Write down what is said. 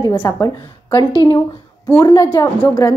दिवस आपण कंटिन्यू पूर्ण जो ग्रंथ.